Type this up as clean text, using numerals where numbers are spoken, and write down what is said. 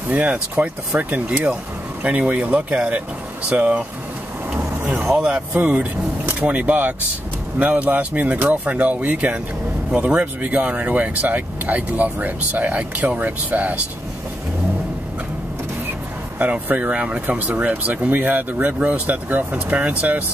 Yeah, it's quite the frickin' deal, any way you look at it. So, you know, all that food for 20 bucks, and that would last me and the girlfriend all weekend. Well, the ribs would be gone right away, because I love ribs. I kill ribs fast. I don't figure around when it comes to ribs. Like when we had the rib roast at the girlfriend's parents' house,